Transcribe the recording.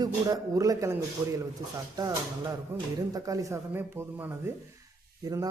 இது கூட உருளைக்கிழங்கு பொரியல் வச்சு சாப்பிட்டா நல்லாயிருக்கும். வெறும் தக்காளி சாதமே போதுமானது. இருந்தாலும்.